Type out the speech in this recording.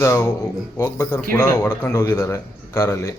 ಹೋಗ್ಬೇಕಾದ್ರೆ ಕೂಡ ಹೊಡ್ಕೊಂಡು ಹೋಗಿದ್ದಾರೆ ಕಾರಲ್ಲಿ.